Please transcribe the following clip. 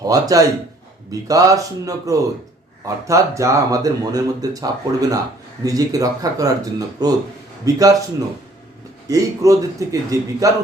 হওয়া চাই বিকার শূন্য ক্রোধ, অর্থাৎ যা আমাদের মনের মধ্যে ছাপ পড়বে না, নিজেকে রক্ষা করার জন্য ক্রোধ, বিকার শূন্য। এই ক্রোধের থেকে যে বিকার।